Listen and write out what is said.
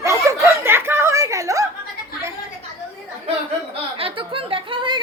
এতক্ষণ দেখা হয়ে গেল, এতক্ষণ দেখা হয়ে।